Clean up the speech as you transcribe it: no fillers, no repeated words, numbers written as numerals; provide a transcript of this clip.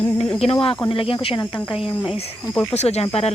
Ang ginawa ko, nilagyan ko siya ng tangkay ng mais. Ang purpose ko dyan para